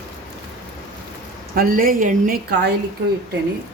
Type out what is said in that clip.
ಅಲ್ಲೇ ಎಣ್ಣೆ ಕಾಯಲಿಕ್ಕೂ ಇಟ್ಟೇನಿ.